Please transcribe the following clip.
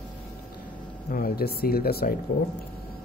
Now I'll just seal the sideport.